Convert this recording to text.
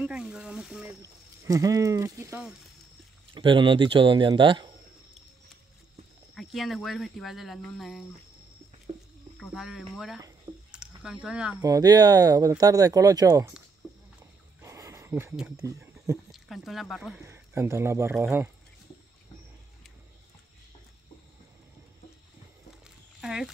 Y lo vamos a comer aquí todo. Pero no has dicho dónde andás. Aquí donde fue el Festival de la Nona en Rosario de Mora. Cantón La... Buenos días, buenas tardes, Colocho. Buenos días. Cantón La Barrosa. Cantón La Barrosa.